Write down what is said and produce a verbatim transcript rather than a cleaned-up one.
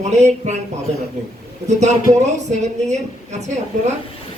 অনেক প্রাণ পাবেন আপনি, কিন্তু তারপরও সেভেন এর কাছে আপনারা।